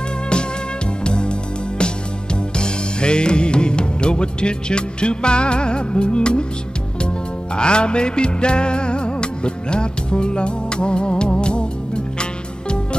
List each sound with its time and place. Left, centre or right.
1.0 s music: left
2.5 s music: left
7.5 s music: left